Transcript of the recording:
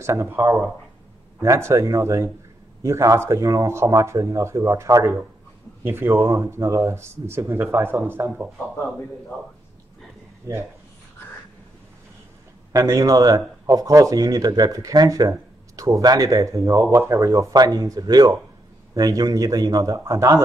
And power. That's you can ask Yunlong how much he will charge you if you the sequence 5,000 sample. About $1 million. Yeah. And of course you need a replication to validate your whatever your finding is real. Then you need the another.